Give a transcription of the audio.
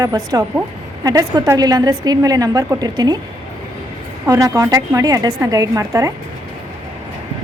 Bus stop. Address ಗೊತ್ತಾಗಲಿಲ್ಲ ಅಂದರೆ screen ಮೇಲೆ ನಂಬರ್ ಕೊಟ್ಟಿರ್ತೀನಿ, ಅವ್ರನ್ನ ಕಾಂಟ್ಯಾಕ್ಟ್ ಮಾಡಿ, ಅಡ್ರೆಸ್ನ ಗೈಡ್ ಮಾಡ್ತಾರೆ.